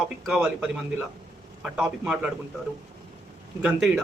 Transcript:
Topic కావాలి 10 మందిలా, ఆ topic మాట్లాడుకుంటారు గంతే. ఈడ.